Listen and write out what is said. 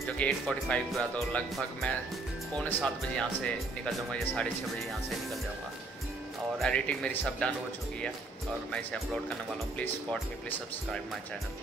जो कि 8:45 को है, तो लगभग मैं 6:45 बजे यहाँ से निकल जाऊँगा या 6:30 बजे यहाँ से निकल जाऊँगा। और एडिटिंग मेरी सब डन हो चुकी है और मैं इसे अपलोड करने वाला हूँ। Please support me, please subscribe my channel.